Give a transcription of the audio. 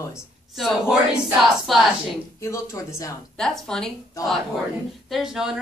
So Horton stopped splashing. He looked toward the sound. That's funny, thought Horton. There's no one.